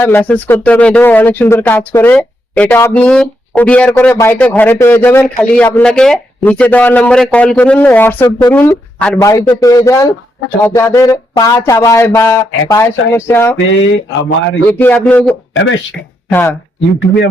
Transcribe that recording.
Message করতে হবে। এটাও অনেক সুন্দর কাজ করে। এটা আপনি কুরিয়ার করে বাড়িতে ঘরে পেয়ে যাবেন। খালি আপনাকে নিচে দেওয়া নম্বরে কল করুন, হোয়াটসঅ্যাপ করুন আর বাড়িতে পেয়ে যান। আর যাদের পা চাবায় বা পায়ের সমস্যা, আমার এটি আপনি বেশ হ্যাঁ। ইউটিউবে।